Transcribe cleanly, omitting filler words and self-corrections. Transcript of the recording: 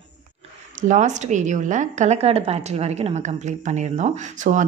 Last வீடியோவில் Kalakkad battle வரைக்கும் நம்ம கம்ப்ளீட் பண்ணியிருந்தோம். ஸோ.